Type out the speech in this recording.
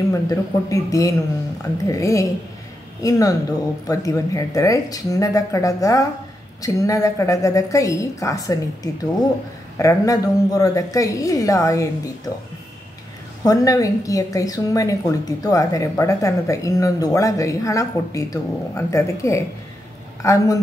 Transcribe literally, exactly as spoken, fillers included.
ಶ್ರೀಮಂತರು ಕೊಟ್ಟಿದ್ದೇನು ಅಂಥೇಳಿ ಇನ್ನೊಂದು ಪದ್ಯವನ್ನು ಹೇಳ್ತಾರೆ. ಚಿನ್ನದ ಕಡಗ ಚಿನ್ನದ ಕಡಗದ ಕೈ ಕಾಸನಿತ್ತಿತು, ರನ್ನದುಂಗುರದ ಕೈ ಇಲ್ಲ ಎಂದಿತು. ಹೊನ್ನ ವೆಂಕಿಯ ಕೈ ಸುಮ್ಮನೆ ಕುಳಿತಿತು, ಆದರೆ ಬಡತನದ ಇನ್ನೊಂದು ಒಳಗೈ ಹಣ ಕೊಟ್ಟಿತು ಅಂತ. ಅದಕ್ಕೆ ಮುಂದೆ.